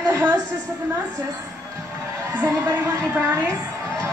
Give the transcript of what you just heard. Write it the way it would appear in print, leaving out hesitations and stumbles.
The hostess with the mostest. Does anybody want any brownies?